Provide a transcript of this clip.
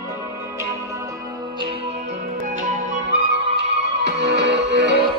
(no speech)